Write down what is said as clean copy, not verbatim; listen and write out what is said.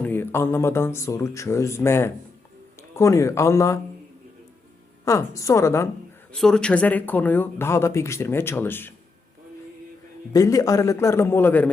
Konuyu anlamadan soru çözme. Konuyu anla. Sonradan soru çözerek konuyu daha da pekiştirmeye çalış. Belli aralıklarla mola vermeye.